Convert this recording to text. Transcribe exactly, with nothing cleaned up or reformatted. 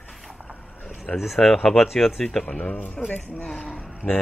アジサイはハバチがついたかな。そうですね。ね。